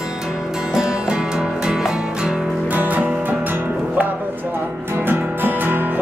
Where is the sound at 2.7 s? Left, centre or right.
Right.